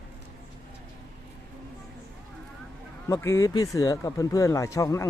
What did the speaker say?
เมื่อกี้พี่เสือกับเพื่อนๆหลายช่องนั่ง